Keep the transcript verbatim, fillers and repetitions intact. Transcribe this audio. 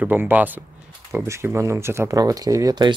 Pribambasų. Po biškį bandom čia tą provodkę į vietą.